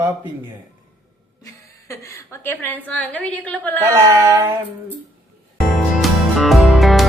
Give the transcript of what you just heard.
பார்ப்பீங்க. Okay friends, வாங்க வீடியோக்குள்ள போலாம். போலாம்.